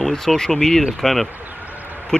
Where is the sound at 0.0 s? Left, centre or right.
Centre.